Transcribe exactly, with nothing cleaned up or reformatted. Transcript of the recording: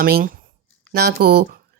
నాకు.